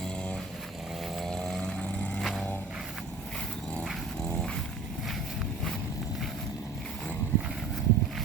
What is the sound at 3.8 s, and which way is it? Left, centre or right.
Dog, centre.